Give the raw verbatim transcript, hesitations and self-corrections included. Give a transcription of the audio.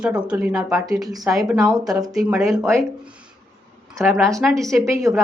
Doctor લીના પાટીલ સાહેબનાઓ તરફથી મળેલ હોય. ક્રાઇમ બ્રાન્ચના ડીસીપી યુવરાજ.